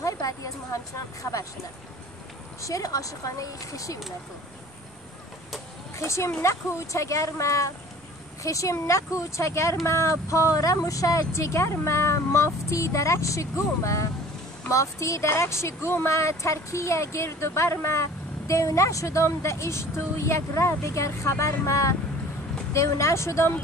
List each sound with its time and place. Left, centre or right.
0.0 s speech: left
2.6 s speech: left
5.9 s speech: left